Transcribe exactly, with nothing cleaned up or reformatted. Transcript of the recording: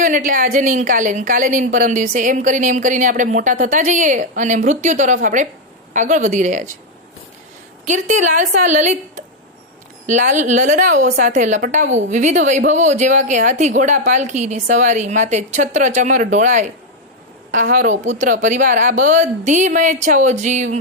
ને એટલે આજે નહીં કાલે નહીં, કાલે નહીં પરમ દિવસે, એમ કરીને એમ કરીને આપણે મોટા થતા જઈએ અને મૃત્યુ તરફ આપણે આગળ વધી રહ્યા છે. કીર્તિ લાલસા લલિત લાલ લલનાઓ સાથે લપટાવવું, વિવિધ વૈભવો જેવા કે હાથી, ઘોડા, પાલખીની સવારી, માથે છત્ર, ચમર ઢોળાય, આહારો, પુત્ર, પરિવાર, આ બધી મહેચ્છાઓ જીવ.